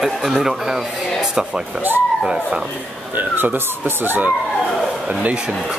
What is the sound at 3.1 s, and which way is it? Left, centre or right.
Speech, right.